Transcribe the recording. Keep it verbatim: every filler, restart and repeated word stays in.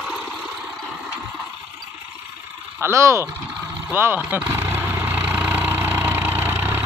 Hello واہ واہ۔